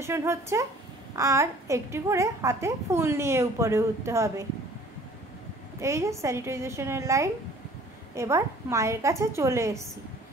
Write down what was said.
হচ্ছে, আর একটি করে হাতে ফুল নিয়ে উপরে উঠতে হবে। এই যে স্যানিটাইজেশনের লাইন। এবার মায়ের কাছে চলে এসেছি।